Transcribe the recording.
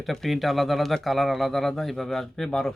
একটা প্রিন্ট আলাদা আলাদা, কালার আলাদা আলাদা, এইভাবে আসবে। 12।